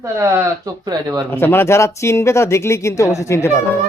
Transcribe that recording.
তারা চোখ ফেরাইতে পারবে। আচ্ছা, মানে যারা চিনবে তারা দেখলেই কিন্তু অবশ্যই চিনতে পারবে।